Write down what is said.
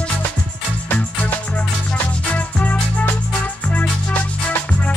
(no speech)